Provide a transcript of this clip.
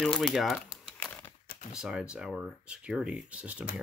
See what we got besides our security system here.